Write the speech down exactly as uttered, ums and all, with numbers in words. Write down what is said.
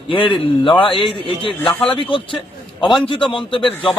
এর লড়াই, এই এই যে লাফালাফি করছে, অবাঞ্ছিত মন্তব্যের জবাব।